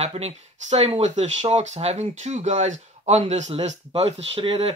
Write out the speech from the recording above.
Happening. Same with the Sharks having two guys on this list, both Schreuder